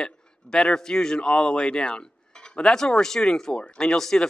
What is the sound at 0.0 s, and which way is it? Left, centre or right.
Speech, centre.